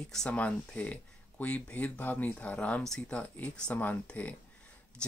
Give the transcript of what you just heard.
एक समान थे, कोई भेदभाव नहीं था। राम सीता एक समान थे।